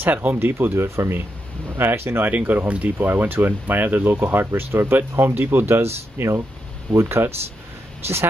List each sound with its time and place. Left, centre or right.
0.0 s speech: right
1.8 s speech: right
2.3 s speech: right
3.1 s speech: right